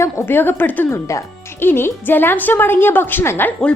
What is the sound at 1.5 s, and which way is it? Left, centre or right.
A woman's voice, left.